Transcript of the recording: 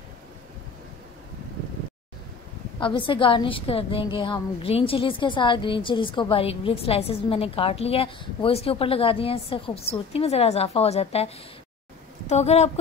अब इसे गार्निश कर देंगे हम ग्रीन चिलीज़ के साथ। ग्रीन चिलीज़ को बारीक बारीक स्लाइसेस मैंने काट लिया है, वो इसके ऊपर लगा दिए हैं, इससे खूबसूरती में ज़रा इजाफा हो जाता है। तो अगर आपको